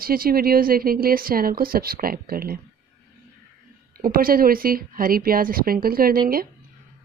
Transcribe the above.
अच्छी अच्छी वीडियोस देखने के लिए इस चैनल को सब्सक्राइब कर लें। ऊपर से थोड़ी सी हरी प्याज स्प्रिंकल कर देंगे।